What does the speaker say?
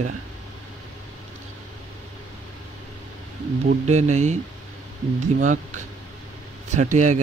बुड्ढे नहीं दिमाग छटिया।